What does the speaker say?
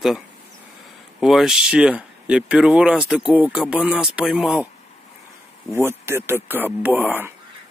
Вообще, я первый раз такого кабана споймал. Вот это кабан.